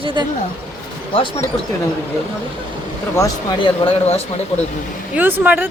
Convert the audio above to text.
ಇದೆ. ವಾಶ್ ಮಾಡಿ ಕೊಡ್ತೀವಿ ನಾವು ನಿಮಗೆ. ನೋಡಿ, ಈ ಥರ ವಾಶ್ ಮಾಡಿ, ಅಲ್ಲಿ ಒಳಗಡೆ ವಾಶ್ ಮಾಡಿ ಕೊಡೋದು ನೋಡಿ. ಯೂಸ್ ಮಾಡಿದ್ರೆ.